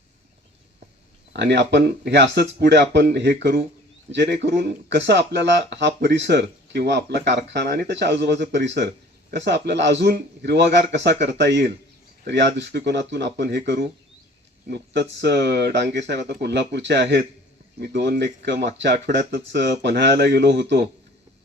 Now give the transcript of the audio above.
आणि आपण हे असंच पुढे आपण हे करू, जेणेकरून कसं आपल्याला हा परिसर किंवा आपला कारखाना आणि त्याच्या आजूबाजूचा परिसर कसा आपल्याला अजून हिरवागार कसा करता येईल, तर या दृष्टिकोनातून आपण हे करू. नुकतंच डांगे साहेब आता कोल्हापूरचे आहेत. मी दोन एक मागच्या आठवड्यातच पन्हाळ्याला गेलो होतो.